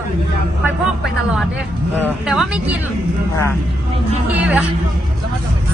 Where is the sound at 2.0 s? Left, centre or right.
Centre.